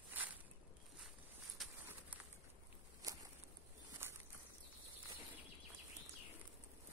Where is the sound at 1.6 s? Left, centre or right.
Centre.